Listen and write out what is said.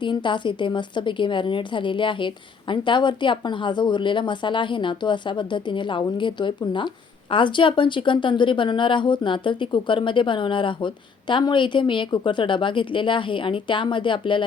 3 तास इथे मस्तपैकी मॅरिनेट झालेले आहेत आणि त्यावरती आपण हा जो उरलेला मसाला आहे ना, तो अशा पद्धतीने लावून घेतोय पुन्हा. आज जे आपण चिकन तंदुरी बनवणार आहोत ना, तर ती कुकरमध्ये बनवणार आहोत. त्यामुळे इथे मी एक कुकरचा डबा घेतलेला आहे आणि त्यामध्ये आपल्याला.